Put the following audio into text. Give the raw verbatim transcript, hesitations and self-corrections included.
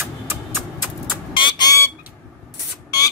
(no speech)